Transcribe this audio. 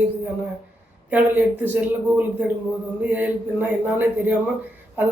இதுக்கான தேடல் எடுத்து செல்லில் கூகுளில் தேடும்போது வந்து ஏஎல்பின்னா என்னான்னே தெரியாமல் அது.